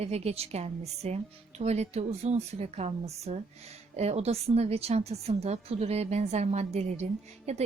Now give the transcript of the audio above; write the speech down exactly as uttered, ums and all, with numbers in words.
Eve geç gelmesi, tuvalette uzun süre kalması, odasında ve çantasında pudraya benzer maddelerin ya da